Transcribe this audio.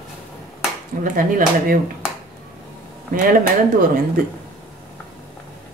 நல்லா தண்ணியில் நல்லா வேகட்டும். மேலே மிதந்து வரும் வெந்து.